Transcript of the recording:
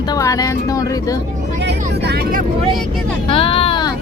ವಾಡೆ ಅಂತ ನೋಡ್ರಿ ಇದು. ಹಾ.